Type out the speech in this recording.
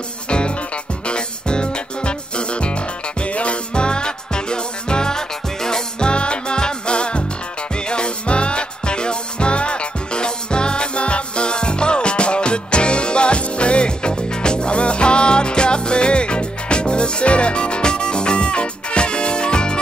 Me oh my, me oh my, me oh my, my, my. Me oh my, me oh my, me oh my, my, my. Oh, the jukebox play from a hard cafe in the city.